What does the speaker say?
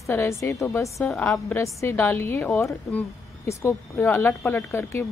तरह से। तो बस आप ब्रश से डालिए और इसको अलट पलट करके।